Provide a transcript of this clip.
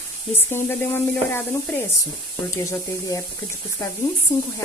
Isso que ainda deu uma melhorada no preço, porque já teve época de custar R$ 25.